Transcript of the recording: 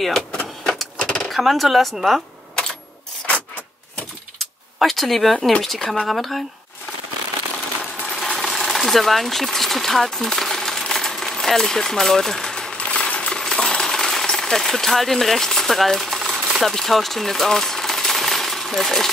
Ja. Kann man so lassen, wa? Euch zuliebe nehme ich die Kamera mit rein. Dieser Wagen schiebt sich total. Ehrlich jetzt mal, Leute. Oh, der hat total den Rechtsdrall. Ich glaube, ich tausche den jetzt aus. Der ist echt